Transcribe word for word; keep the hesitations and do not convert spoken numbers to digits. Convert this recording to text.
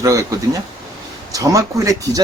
들어가 있거든요. 점화 코일의 디자인.